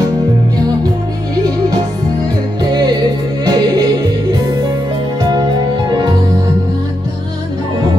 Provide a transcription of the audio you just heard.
破り捨ててあなたの。